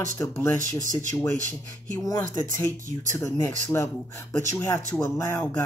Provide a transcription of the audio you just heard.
To bless your situation. He wants to take you to the next level, but you have to allow God.